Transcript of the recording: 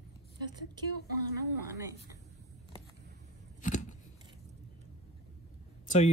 That's a cute one. I want it. So you